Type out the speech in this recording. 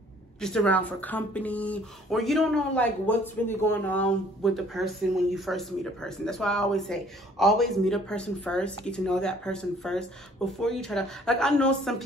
just around for company, or you don't know like what's really going on with the person when you first meet a person. That's why I always say, always meet a person first, get to know that person first before you try to, like, I know some